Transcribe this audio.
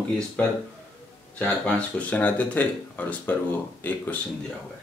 कि इस पर 4-5 क्वेश्चन आते थे और उस पर वो एक क्वेश्चन दिया हुआ है।